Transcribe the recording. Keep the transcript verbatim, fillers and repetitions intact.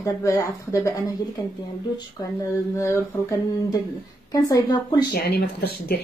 دابا عرفت دابا أنا هي اللي كنديها لدوتش، كان الآخر كان كنصايب لها كلشي. يعني ما تقدرش دير.